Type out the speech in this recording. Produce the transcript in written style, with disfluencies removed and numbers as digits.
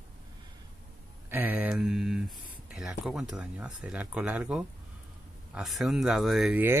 ¿El arco cuánto daño hace? El arco largo hace un dado de 10.